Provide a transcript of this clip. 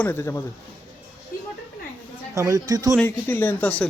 पण आहे त्याच्यामध्ये. ती मोटर पण आहे ना त्याच्यात. हा, म्हणजे तिथून ही किती लेंथ असेल?